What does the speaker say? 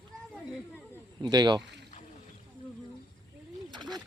দেখাও।